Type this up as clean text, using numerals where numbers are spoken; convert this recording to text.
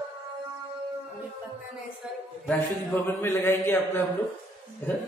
अभी पता नहीं सर। राष्ट्रपति भवन में लगाएंगे आपका हम लोग।